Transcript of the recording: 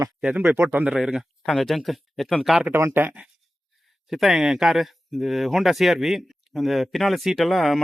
எதுவும் போய் போட்டு வந்துடுறேன், இருங்க. தாங்க ஜங்க்கு எடுத்து வந்து கார் கிட்ட வந்துட்டேன். சித்தான் என் காரு, இந்த ஹோண்டா சிஆர்வி. அந்த பின்னால் சீட்டெல்லாம்.